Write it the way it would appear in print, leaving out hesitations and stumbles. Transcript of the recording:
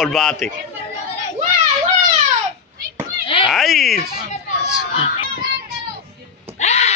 El bate. ¡Ay!